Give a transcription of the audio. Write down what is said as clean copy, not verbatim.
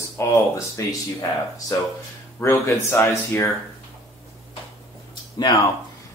All the space you have. So real good size here. Now,